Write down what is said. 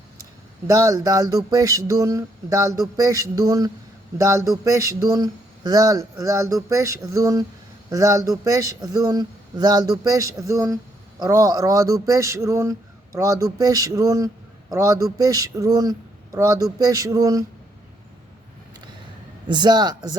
দাল, দাল দু পেশ দুন, দাল দু পেশ দুন, দাল দু পেশ দুন। জাল, জাল দু পেশ জুন, জাল দু পেশ জুন, জাল দু পেশ জুন। র, র দু পেশ রুন, র দু পেশ রুন, র দু পেশ রুন, র দু পেশ রুন। জা।